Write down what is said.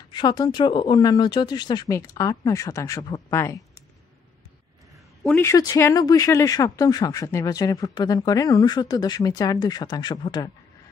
স্বতন্ত্র ও অন্যান্য 34.89% ভোট পায়। 1996 সালের সপ্তম সংসদ নির্বাচনে ভোট প্রদান করেন 69.42% ভোটার।